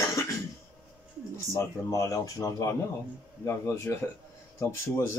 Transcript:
Mal për mal, janë që në Alvarna, ja që të mësua.